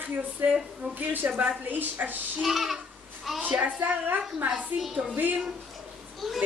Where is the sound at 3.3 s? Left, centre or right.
Centre.